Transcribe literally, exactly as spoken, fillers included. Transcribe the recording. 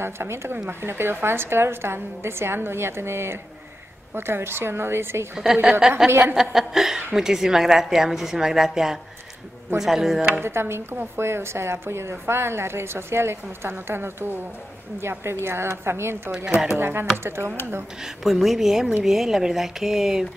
Lanzamiento, que me imagino que los fans, claro, están deseando ya tener otra versión, ¿no?, de ese hijo tuyo también. Muchísimas gracias, muchísimas gracias. Un Bueno, saludo. Preguntarte también cómo fue, o sea, el apoyo de los fans, las redes sociales, cómo estás notando tú ya previa al lanzamiento, ya Claro. las ganas de todo el mundo. Pues muy bien, muy bien. La verdad es que